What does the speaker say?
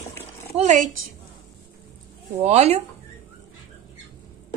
O leite, o óleo.